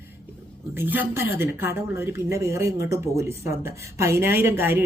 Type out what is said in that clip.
നിരന്തരം അതിന് കടമുള്ളവർ പിന്നെ വേറെ എങ്ങോട്ടും പോകില്ല. ശ്രദ്ധ 10,000 കാര്യം.